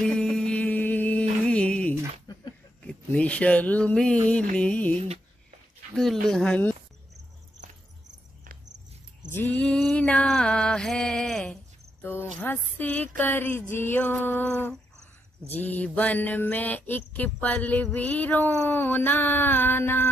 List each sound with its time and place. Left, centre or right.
0.0 s a sound: centre; by 1.2 s left
1.4 s music: centre
2.8 s speech: left
3.9 s mantra: centre
5.9 s speech: centre
9.5 s a sound: centre
10.2 s music: centre
12.0 s cricket: left
12.4 s speech: left
15.5 s mantra: left
17.9 s speech: left